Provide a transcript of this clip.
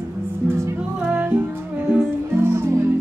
The way you.